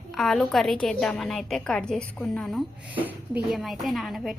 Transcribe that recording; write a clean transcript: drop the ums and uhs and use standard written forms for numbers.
ఆలు కర్రీ చేద్దామని అయితే కట్ చేసుకున్నాను. బియ్యం అయితే నానబెట్టి.